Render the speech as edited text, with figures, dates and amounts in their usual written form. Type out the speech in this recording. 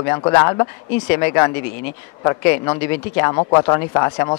Bianco d'Alba insieme ai grandi vini, perché non dimentichiamo, 4 anni fa siamo